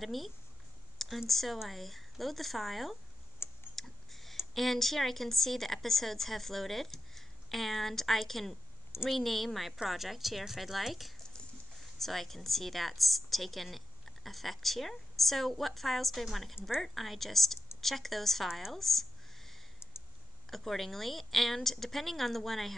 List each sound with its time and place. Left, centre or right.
0.0 s a woman's voice: centre
3.4 s tick: left
3.7 s tick: centre
4.6 s a woman's voice: centre
18.7 s a sound: centre
19.8 s clicking: left
20.4 s a woman's voice: centre